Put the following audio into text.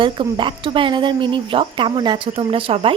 Welcome back to my another mini vlog. কেমন আছো তোমরা সবাই?